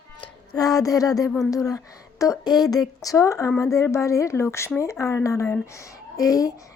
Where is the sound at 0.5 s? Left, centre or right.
Left.